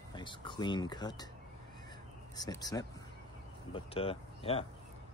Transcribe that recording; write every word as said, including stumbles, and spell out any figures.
Nice clean cut. Snip, snip. But uh, yeah.